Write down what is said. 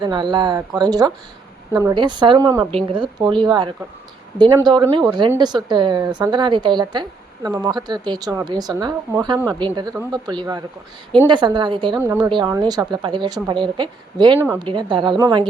நல்லா குறைஞ்சிரும். நம்மளுடைய சருமம் அப்படிங்கிறது பொலிவாக இருக்கும். தினம்தோறுமே ஒரு 2 சொட்டு சந்தனாதி தைலத்தை நம்ம முகத்தில் தேய்ச்சோம் அப்படின்னு சொன்னால் முகம் அப்படின்றது ரொம்ப பொலிவாக இருக்கும். இந்த சந்தனாதி தைலம் நம்மளுடைய ஆன்லைன் ஷாப்பில் பதிவேற்றம் பண்ணியிருக்கேன். வேணும் அப்படின்னா தாராளமாக வாங்கி.